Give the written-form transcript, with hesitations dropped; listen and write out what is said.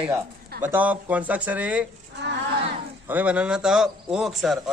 बताओ आप कौन सा अक्षर है? हमें बनाना था वो अक्षर।